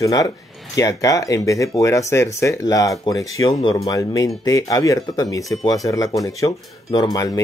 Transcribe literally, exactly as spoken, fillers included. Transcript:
Que acá, en vez de poder hacerse la conexión normalmente abierta, también se puede hacer la conexión normalmente.